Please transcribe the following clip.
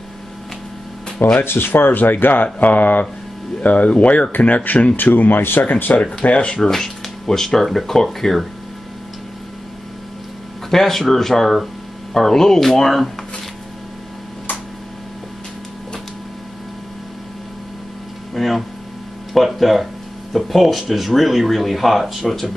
Well, that's as far as I got. Wire connection to my second set of capacitors was starting to cook here. Capacitors are a little warm. You know, but the post is really, really hot, so it's a